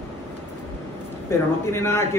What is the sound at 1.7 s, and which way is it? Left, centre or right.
Speech, centre.